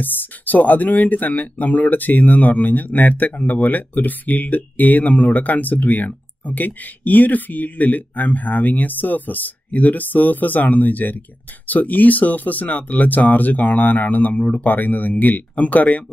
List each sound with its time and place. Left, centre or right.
0.0 s speech: left